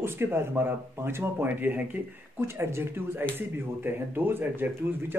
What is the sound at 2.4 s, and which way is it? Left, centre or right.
A man's voice, right.